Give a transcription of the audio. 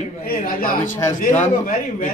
Which has done a